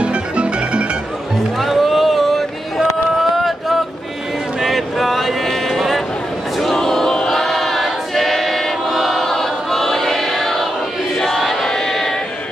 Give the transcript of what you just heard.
Slavonijo, dok ti ne traje, čuvat ćemo tvoje običaje.